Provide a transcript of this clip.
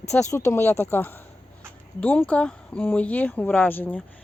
Це суто моя така думка, мої враження.